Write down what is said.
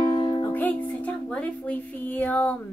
Okay, sit down. What if we feel